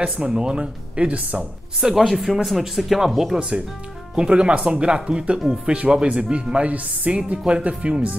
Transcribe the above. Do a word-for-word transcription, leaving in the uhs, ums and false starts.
décima nona edição. Se você gosta de filme, essa notícia aqui é uma boa pra você. Com programação gratuita, o festival vai exibir mais de cento e quarenta filmes.